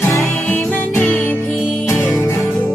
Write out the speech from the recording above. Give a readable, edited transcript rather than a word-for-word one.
ให้มานี่พี่